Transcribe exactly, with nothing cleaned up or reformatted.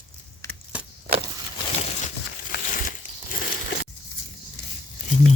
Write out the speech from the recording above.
เห็น